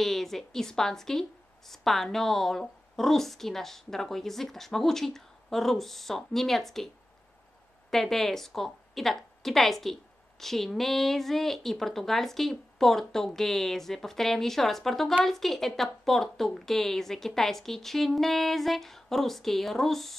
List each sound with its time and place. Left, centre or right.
0.0 s a woman's voice: centre
7.9 s a woman's voice: centre